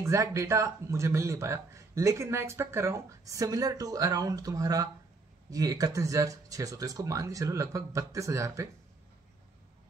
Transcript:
Exact data मुझे मिल नहीं पाया, लेकिन मैं एक्सपेक्ट कर रहा हूं similar to around तुम्हारा ये 31,600, तो इसको मान के चलो लगभग 32,000 पे।